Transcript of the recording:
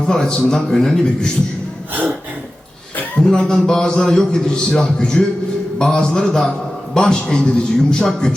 Açısından önemli bir güçtür. Bunlardan bazıları yok edici silah gücü, bazıları da baş eğdirici yumuşak güç.